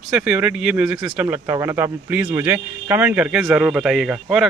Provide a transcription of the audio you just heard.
सबसे फेवरेट ये music system लगता होगा ना, तो आप प्लीज़ मुझे कमेंट करके ज़रूर बताइएगा। और।